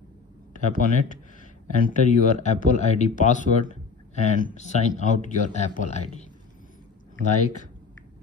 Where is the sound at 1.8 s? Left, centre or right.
Left.